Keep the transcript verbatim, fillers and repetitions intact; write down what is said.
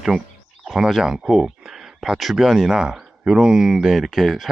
좀 권하지 않고 밭 주변이나 요런 데 이렇게.